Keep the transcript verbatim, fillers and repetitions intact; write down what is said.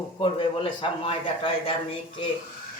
করবে বলে সব ময়দা টয়দা মেখে।